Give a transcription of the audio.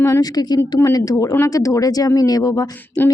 মানুষকে কিন্তু মানে ওনাকে ধরে যে আমি নেবো বা উনি।